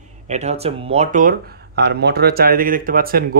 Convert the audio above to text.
এটা হচ্ছে মোটর, আর মোটরের চারিদিকে দেখতে পাচ্ছেন।